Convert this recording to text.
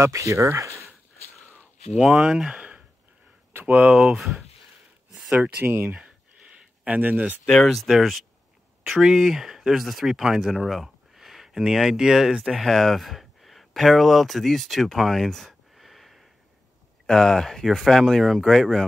Up here, 1, 12, 13, and then there's the three pines in a row. And the idea is to have parallel to these two pines, your family room, great room.